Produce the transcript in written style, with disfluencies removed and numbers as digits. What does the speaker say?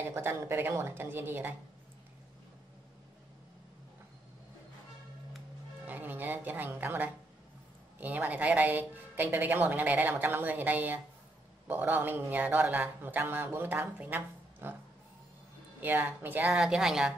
Có chân PW1 này, chân GND ở đây. Đấy, thì mình sẽ tiến hành cắm vào đây. Thì các bạn thấy ở đây kênh PW1 mình đang để đây là 150, thì đây bộ đo của mình đo được là 148,5. Thì mình sẽ tiến hành là.